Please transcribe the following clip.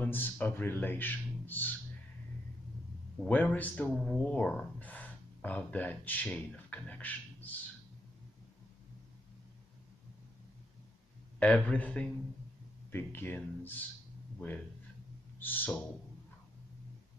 Of relations. Where is the warmth of that chain of connections? Everything begins with soul.